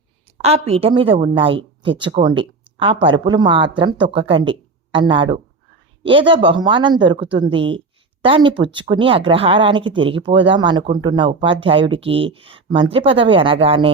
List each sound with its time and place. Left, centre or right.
0.4 s a woman's voice: right